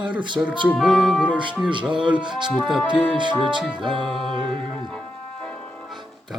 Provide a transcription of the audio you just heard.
W sercu mym rośnie żal, smutna pieśń leci w dal.